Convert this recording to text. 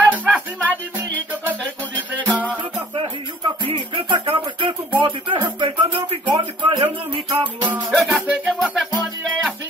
Pra cima de mim que eu cantei com de pegar. Canta serra e o capim, canta cabra, canta o bode, tem respeito a meu bigode pra eu não me encabular. Eu já sei que você pode, é assim.